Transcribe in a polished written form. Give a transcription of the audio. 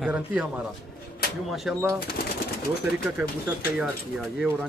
Guarantee हमारा। यूँ माशाल्लाह दो तरीका कबूतर तैयार किया, ये।